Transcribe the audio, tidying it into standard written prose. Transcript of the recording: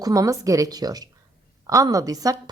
Okumamız gerekiyor. Anladıysak.